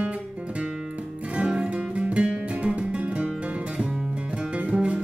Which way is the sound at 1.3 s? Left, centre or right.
Right.